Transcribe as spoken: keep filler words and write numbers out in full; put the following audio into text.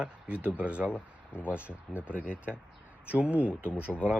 Відображала ваше неприйняття. Чому? Тому що в рамках